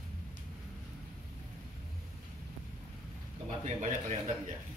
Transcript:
Tomato yang banyak kelihatan ya.